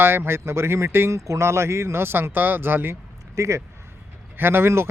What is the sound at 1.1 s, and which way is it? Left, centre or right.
Speech, right.